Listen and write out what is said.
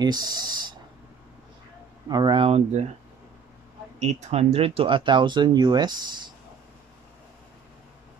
Is around 800 to 1,000 US.